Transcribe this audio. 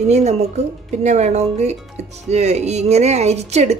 ഇനി നമുക്ക് പിന്നെ വേണമെങ്കിൽ ഇങ്ങനെ അരിച്ചെടുത്ത്.